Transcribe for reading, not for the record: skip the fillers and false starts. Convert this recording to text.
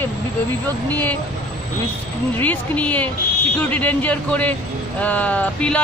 বিপদ নিয়ে, রিস্ক নিয়ে, সিকিউরিটি ডেঞ্জার করে পিলার।